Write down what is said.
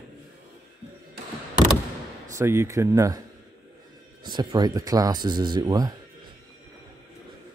So you can separate the classes, as it were.